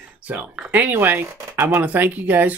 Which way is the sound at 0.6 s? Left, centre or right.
Right.